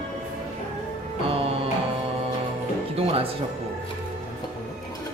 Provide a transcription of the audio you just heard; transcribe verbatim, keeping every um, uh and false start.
어... 기동은 안 쓰셨고.